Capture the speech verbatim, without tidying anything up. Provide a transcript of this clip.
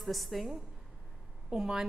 This thing or minus.